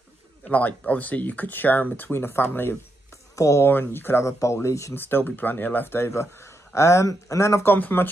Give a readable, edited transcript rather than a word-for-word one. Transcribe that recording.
Like, obviously you could share them between a family of four and you could have a bowl each and still be plenty left over. And then I've gone for my